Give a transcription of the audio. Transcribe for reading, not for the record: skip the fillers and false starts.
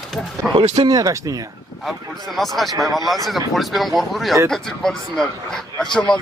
Polisten niye kaçtın ya? Abi polisten nasıl kaçmayayım? Allah'ını seversen polis benim korkulur ya. Evet. Türk polisinden. Açılmaz.